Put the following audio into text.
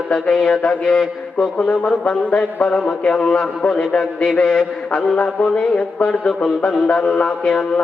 তাকাইয়া থাকে, কখন আমার বান্দা একবার আমাকে আল্লাহ বলে ডাক দিবে। আল্লাহ বলে একবার যখন বান্দা আল্লাহকে আল্লাহ।